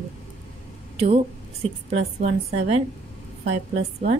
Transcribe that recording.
2, 6 plus 1 7, 5 plus 1.